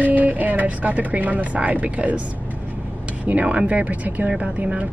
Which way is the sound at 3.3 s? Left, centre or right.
Right.